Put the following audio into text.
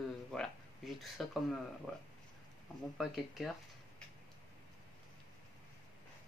Voilà, j'ai tout ça comme voilà, un bon paquet de cartes.